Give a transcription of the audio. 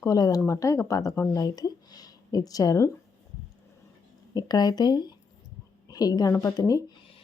కోలేదనమాట. ఇక 11 అయితే ఇచ్చారు. ఇక్కడైతే ఈ గణపతిని.